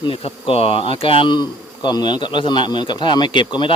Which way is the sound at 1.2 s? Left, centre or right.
Left.